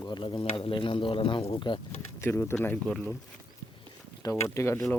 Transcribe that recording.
గొర్రెలకు మేత లేనందువలన ఊక తిరుగుతున్నాయి గొర్రెలు. ఇట్లా ఒట్టి గడ్డిలో.